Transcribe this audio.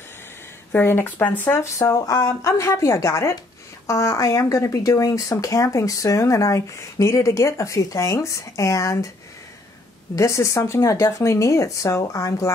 Very inexpensive, so I'm happy I got it. I am going to be doing some camping soon, and I needed to get a few things, and this is something I definitely needed, so I'm glad.